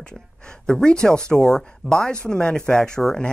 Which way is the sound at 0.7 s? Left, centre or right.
Centre.